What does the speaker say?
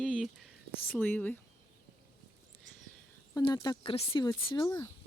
Сливи. Вона так красиво цвіла.